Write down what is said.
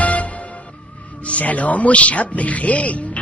سلام و شب بخیر.